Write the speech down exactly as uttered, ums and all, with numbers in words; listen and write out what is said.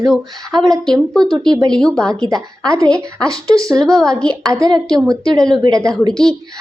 ಅವಳ ಕೆಂಪು ತುಟಿ ಬಳಿಯೂ ಬಾಗಿದ. ಆದರೆ ಅಷ್ಟು ಸುಲಭವಾಗಿ ಅಧರಕ್ಕೆ ಮುತ್ತಿಡಲು ಬಿಡದ ಹುಡುಗಿ.